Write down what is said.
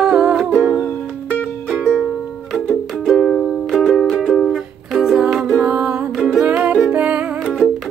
'Cause I'm on my back.